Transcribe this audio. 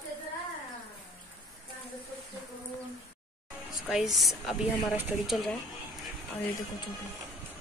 Guys, अभी हमारा study चल रहा है और ये देखो छोटू।